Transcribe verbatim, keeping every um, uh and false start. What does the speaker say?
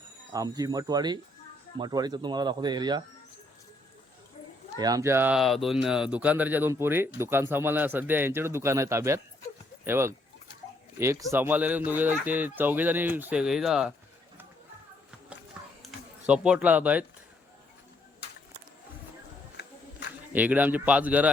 आमची मठवाडी, मठवाडीचा तुम्हाला दाखवतो एरिया. हे आमच्या दोन अ, दुकानदाराच्या दोन पोरी दुकान सांभाळण्या सध्या यांच्याकडे दुकान आहे ताब्यात. हे बघ, एक सांभाळलेले दोघे, ते चौघे जणी सपोर्टला जात आहेत. इकडे आमचे पाच घरं.